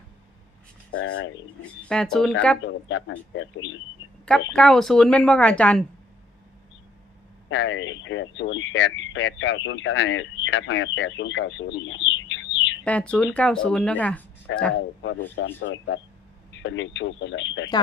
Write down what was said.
ใช่ 80กับ ตัวจับให้80 กับ90แม่นบ่ค่ะอาจารย์ ใช่80 8 890จับให้80 90เนี่ย 8090เนาะค่ะ ใช่พอดูสามตัวจับเป็นเลขทูปไปแล้วแต่ จ้ะ